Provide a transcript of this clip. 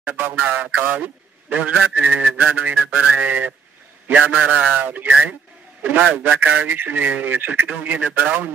አባቡና አካባቢ በብዛት እዛ ነው የነበረ የአማራ ልዩ ኃይል እና እዛ አካባቢ ስልክ ደውዬ ነበር። አሁን።